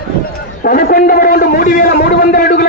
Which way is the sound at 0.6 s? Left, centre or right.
Left.